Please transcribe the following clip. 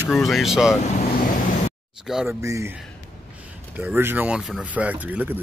Screws on each side. It's gotta be the original one from the factory. Look at